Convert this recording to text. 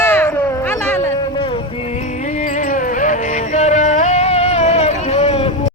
आलं आलं.